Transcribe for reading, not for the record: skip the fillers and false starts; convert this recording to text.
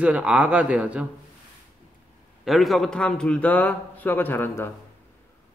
아니라 are가 돼야죠. 에릭하고 탐 둘 다 수학을 잘한다.